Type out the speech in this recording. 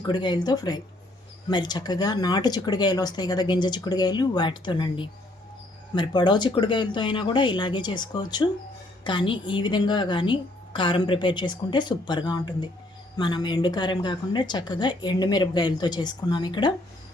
చిక్కుడుకాయలతో fry. మరి చక్కగా నాటు చిక్కుడుకాయలు వస్తాయి కదా, గింజ చిక్కుడుకాయలు, వాటితోనండి. మరి పొడవు చిక్కుడుకాయలతో అయినా కూడా ఇలాగే చేసుకోవచ్చు. కానీ ఈ విధంగా కానీ కారం ప్రిపేర్ చేసుకుంటే సూపర్గా ఉంటుంది. మనం ఎండు కారం కాకుండా చక్కగా ఎండు మిరపకాయలతో చేసుకున్నాం ఇక్కడ.